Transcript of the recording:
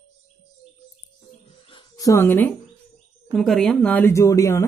So അങ്ങനെ നമുക്കറിയാം 4 ജോഡിയാണ്.